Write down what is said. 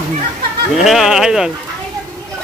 Yeah, idol.